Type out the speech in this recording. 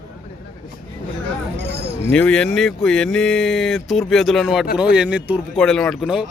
నువ్వు ఎన్ని తూర్పు ఎద్దులను పట్టుకున్నావు, ఎన్ని తూర్పు కోడలను పట్టుకున్నావు?